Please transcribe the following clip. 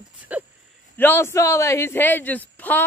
Y'all saw that? His head just popped.